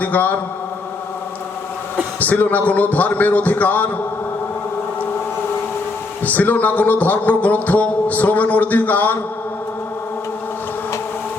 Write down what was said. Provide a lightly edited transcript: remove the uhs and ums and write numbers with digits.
অধিকার ছিল না, কোনো ধর্মের অধিকার ছিল না, কোনো ধর্মগ্রন্থ শ্রবণের অধিকার।